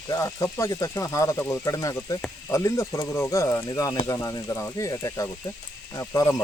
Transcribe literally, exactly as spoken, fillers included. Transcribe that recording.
ಆ ಕಪ್ಪಾಗಿದ ತಕ್ಷಣ ಆಹಾರ ತಗೊಳ್ಳೋದು ಕಡಿಮೆ ಆಗುತ್ತೆ. ಅಲ್ಲಿಂದ ಸೊರಗು ರೋಗ ನಿಧಾನ ನಿಧಾನ ನಿಧಾನವಾಗಿ ಅಟ್ಯಾಕ್ ಆಗುತ್ತೆ, ಆ, ಪ್ರಾರಂಭ.